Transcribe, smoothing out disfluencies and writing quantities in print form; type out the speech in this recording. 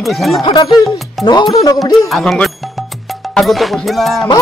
কৈছে না। ফাটাতে নোহোৱা কথা নকবি দেই। আগতে কৈছে না।